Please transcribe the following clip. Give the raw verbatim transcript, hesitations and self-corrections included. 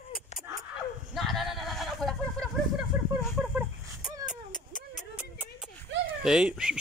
No, no, no, no, no, no, fuera, fuera, fuera, fuera, fuera, fuera, fuera, fuera, fuera. No, no, no, no, no, vente, vente. Ey.